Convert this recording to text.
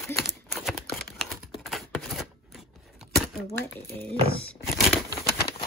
Or what it is.